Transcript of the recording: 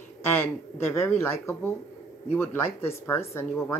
And they're very likable. You would like this person. You would want